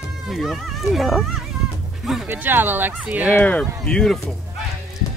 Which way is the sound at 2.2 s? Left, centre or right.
Right.